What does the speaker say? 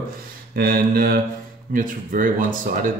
And it's very one-sided.